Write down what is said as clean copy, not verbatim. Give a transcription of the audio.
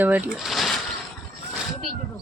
એટલે.